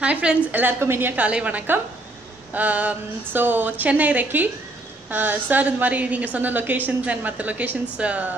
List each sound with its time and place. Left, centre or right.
0.0 s a woman's voice: centre
1.2 s a woman's voice: right